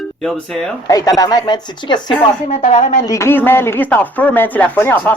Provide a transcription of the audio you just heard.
여보세요? Hey, tabarnak, man, sais-tu qu'est-ce qui s'est passé, man, tabarnak, man? L'église, man, l'église est en feu, man, c'est la folie en France.